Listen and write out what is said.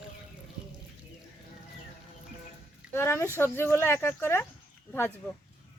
এবার আমি সবজিগুলো এক এক করে ভাজবো।